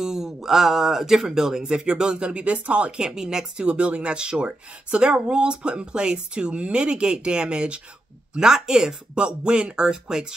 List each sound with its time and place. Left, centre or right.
0.0 s speech: centre; by 2.9 s right
3.0 s speech: centre
3.6 s speech: right
8.4 s speech: centre